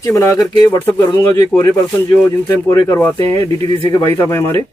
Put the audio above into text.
बना करके व्हाट्सअप कर दूंगा। जो कोरियर पर्सन जो जिनसे हम कोरियर करवाते हैं, DTDC के भाई साहब हैं हमारे।